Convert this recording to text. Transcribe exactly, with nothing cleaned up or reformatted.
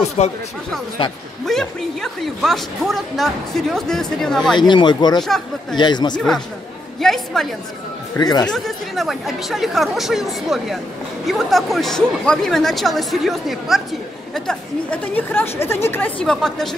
Успок... Пожалуйста. Так. Мы приехали в ваш город на серьезные соревнования. Не мой город. Шахматное. Я из Москвы. Неважно. Я из Смоленска. Прекрасно. На серьезные соревнования. Обещали хорошие условия. И вот такой шум во время начала серьезной партии, это, это нехорошо, это некрасиво по отношению.